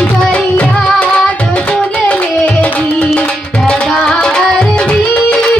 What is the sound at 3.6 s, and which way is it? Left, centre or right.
Tabla, centre.